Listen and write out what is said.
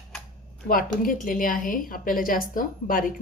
वाटून घेतलेली आहे. आपल्याला जास्त बारीक.